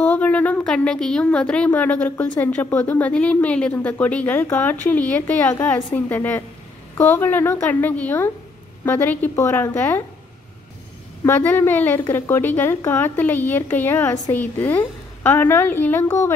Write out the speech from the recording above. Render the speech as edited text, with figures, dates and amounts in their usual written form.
கோவலனும் கண்ணகியும் மதுரை மாநகருக்குள் சென்றபோது மதிலின் மேலிருந்த கொடிகள் காற்றில் இயற்கையாக அசைந்தன. கோவலனும் கண்ணகியும் மதுரைக்கு போகிறாங்க. மதில் மேலே இருக்கிற கொடிகள் காற்றுல இயற்கையாக அசையுது. ஆனால் இளங்கோ.